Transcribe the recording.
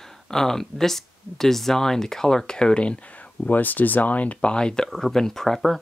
This design, the color coding, was designed by the Urban Prepper.